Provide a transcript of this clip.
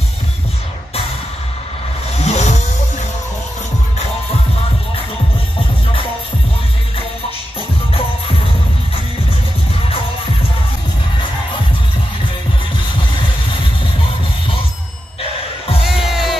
Hey.